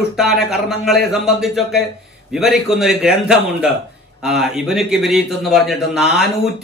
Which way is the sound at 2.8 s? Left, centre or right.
Centre.